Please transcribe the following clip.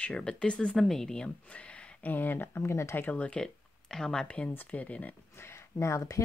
Sure, but this is the medium, and I'm going to take a look at how my pens fit in it. Now the